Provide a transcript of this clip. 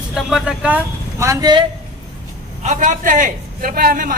सितंबर तक का मानदेय अप्राप्त है। कृपया हमें।